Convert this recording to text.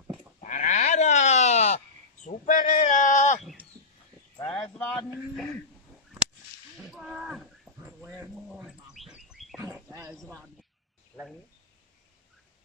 Paráda! Super era! Bezvadný! Super! To je moje. Bezvadný. Lehni.